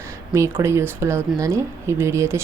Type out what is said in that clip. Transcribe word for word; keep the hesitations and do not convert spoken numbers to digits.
మీకు కూడా యూస్ఫుల్ అవుతుందని ఈ వీడియో అయితే.